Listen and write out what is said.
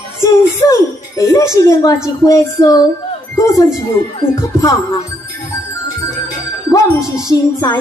真水，这是另外一回事。好亲像有较胖啊。我毋是身材。